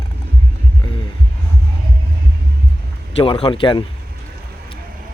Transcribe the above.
จังหวัดขอนแก่น.